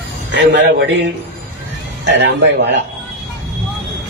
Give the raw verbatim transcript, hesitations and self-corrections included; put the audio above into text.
અહીં મારા વડીલ રામભાઈ વાળા.